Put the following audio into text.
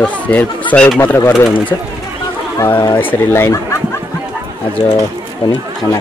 Help सहयोग मात्र गर्दै हुनुहुन्छ। यसरी लाइन आज पनि खाना।